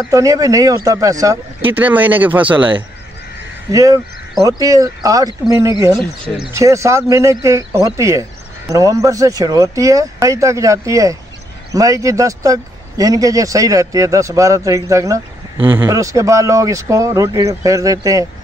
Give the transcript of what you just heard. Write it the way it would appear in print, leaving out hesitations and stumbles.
तो नहीं भी नहीं होता पैसा। कितने महीने की फसल है? ये होती है 8 महीने की है ना, 6-7 महीने की होती है। नवंबर से शुरू होती है, मई तक जाती है, मई की 10 तक यानी कि ये सही रहती है, 10-12 तारीख तक ना। फिर उसके बाद लोग इसको रोटी फेर देते हैं।